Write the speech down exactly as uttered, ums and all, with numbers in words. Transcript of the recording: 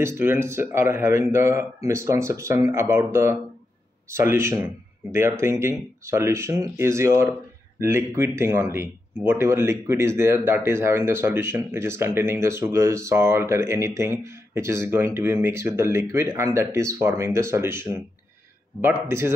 Students are having the misconception about the solution. They are thinking solution is your liquid thing only. Whatever liquid is there, that is having the solution, which is containing the sugar, salt or anything which is going to be mixed with the liquid, and that is forming the solution. But this is